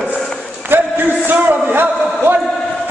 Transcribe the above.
Thank you, sir, on behalf of White.